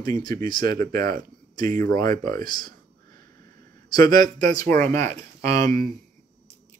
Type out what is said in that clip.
Something to be said about D-ribose. So that's where I'm at.